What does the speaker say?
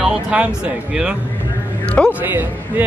Old time's sake, you know? Oh. Yeah.